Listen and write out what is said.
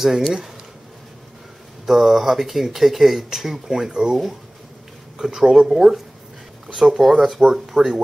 Using the HobbyKing KK 2.0 controller board. So far that's worked pretty well.